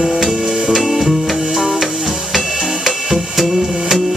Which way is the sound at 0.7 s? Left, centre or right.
Centre.